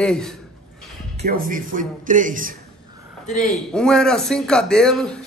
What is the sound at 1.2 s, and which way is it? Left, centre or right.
Speech, right.